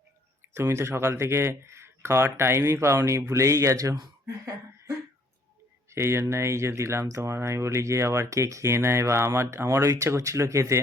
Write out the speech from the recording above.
তুমি তো সকাল থেকে খাওয়ার টাইমই পাওনি, ভুলেই গেছো, সেই জন্য এই যে দিলাম তোমার। আমি বলি যে আবার কে খেয়ে নেয়, বা আমারও ইচ্ছা করছিল খেতে।